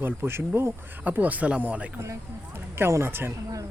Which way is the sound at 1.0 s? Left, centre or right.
Right.